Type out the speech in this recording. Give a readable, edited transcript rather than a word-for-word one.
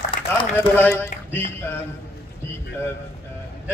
Daarom hebben wij die.